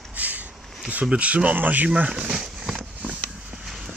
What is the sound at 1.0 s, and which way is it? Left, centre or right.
Speech, right.